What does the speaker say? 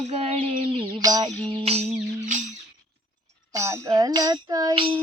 ગળેલી બાજી પાગલ થઈ.